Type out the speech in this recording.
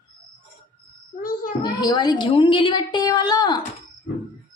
हे वाली घेऊन गेली वाटते हे वाला.